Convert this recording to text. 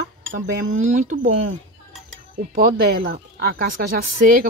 Também é muito bom. O pó dela, a casca já seca.